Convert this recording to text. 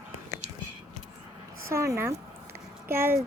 Sonra geldim.